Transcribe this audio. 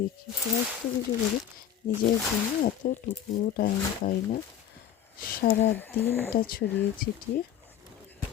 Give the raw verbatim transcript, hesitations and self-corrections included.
দেখি, সমস্ত কিছু করি, নিজের জন্য এতটুকুও টাইম পাই না। সারা দিনটা ছড়িয়ে ছিটিয়ে।